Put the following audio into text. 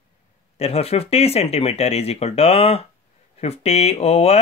Therefore 50 centimeter is equal to 50 over